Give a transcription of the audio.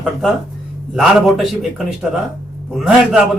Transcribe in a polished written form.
पडता लाल बोटाशी एकनिष्ठ राहा. पुन्हा एकदा आपण.